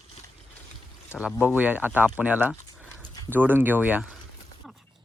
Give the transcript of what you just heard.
चला बघूया, आता आपण याला जोडून घेऊया.